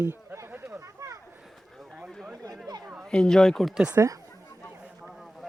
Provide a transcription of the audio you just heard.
Enjoy করতেছে।